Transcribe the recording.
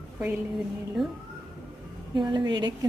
పోయలేదు నీళ్ళు. ఇవాళ వేడెక్కింది.